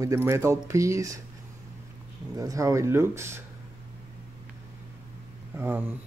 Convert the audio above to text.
With the metal piece. That's how it looks.